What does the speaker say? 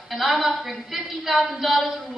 And I'm offering $50,000 reward.